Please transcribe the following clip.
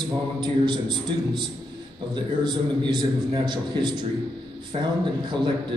Volunteers and students of the Arizona Museum of Natural History found and collected.